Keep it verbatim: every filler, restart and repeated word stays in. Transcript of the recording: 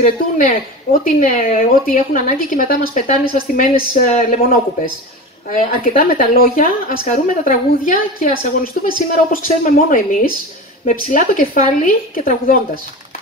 Εξυπηρετούν ό,τι, είναι, ό,τι έχουν ανάγκη και μετά μας πετάνε σαν στημένες λεμονόκουπες. Ε, αρκετά με τα λόγια, ας χαρούμε τα τραγούδια και ας αγωνιστούμε σήμερα όπως ξέρουμε μόνο εμείς, με ψηλά το κεφάλι και τραγουδώντας.